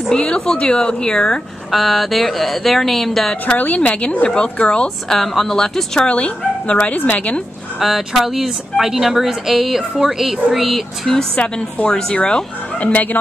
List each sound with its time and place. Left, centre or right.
0.1 s speech: centre
1.7 s speech: centre
3.5 s a woman's voice: left; by 6.0 s centre
6.0 s speech: left
7.8 s speech: centre
11.1 s a woman's voice: centre
12.8 s speech: left